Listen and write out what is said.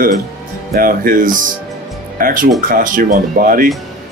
Good. Now his actual costume on the body.